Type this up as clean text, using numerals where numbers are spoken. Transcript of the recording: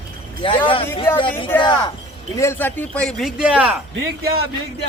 या, या, भीक द्या, भीक द्या. साठी भीक द्या. भीक द्या, भीक द्या.